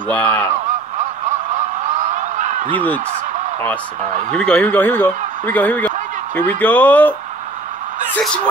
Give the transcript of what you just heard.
Wow. He looks awesome. All right, here we go, here we go, here we go, here we go, here we go, here we go.